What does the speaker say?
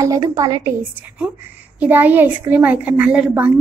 പലതും പല ടേസ്റ്റാണ്. ഇതായി ഐസ്ക്രീം കഴിക്കാൻ നല്ലൊരു ഭംഗി.